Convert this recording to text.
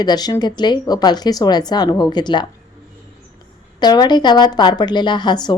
दर्शन घेतले व पालखी सोहळ्याचा अनुभव घेतला. तळवाडे गावात पार पडलेला हा सोहळा.